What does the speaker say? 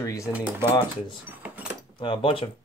In these boxes. A bunch of